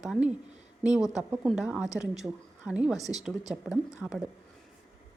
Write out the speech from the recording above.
వ్రతాన్ని నీవు తప్పకుండా ఆచరించు అని వశిష్ఠుడు చెప్పడం ఆపడు.